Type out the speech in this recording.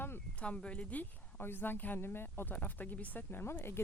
Tam böyle değil. O yüzden kendimi o tarafta gibi hissetmiyorum ama Ege.